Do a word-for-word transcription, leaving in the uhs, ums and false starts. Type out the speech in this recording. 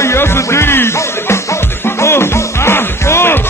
Yes, indeed. Uh, ah, uh.